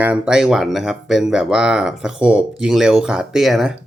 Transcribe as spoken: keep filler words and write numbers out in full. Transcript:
งานไต้หวันนะครับ เป็นแบบว่า scope ยิงเร็วขาเตี้ยนะ